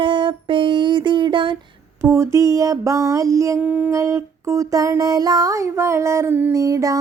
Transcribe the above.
പെയ്തിടാൻ, പുതിയ ബാല്യങ്ങൾക്കു തണലായി വളർന്നിടാൻ.